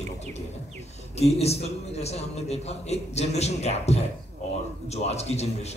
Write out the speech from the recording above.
तीनों के लिए है कि इस फिल्म में जैसे हमने देखा एक जनरेशन गैप है और जो आज की जनरेशन।